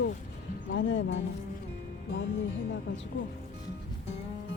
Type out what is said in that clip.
많아요, 많아. 많이 해놔가지고.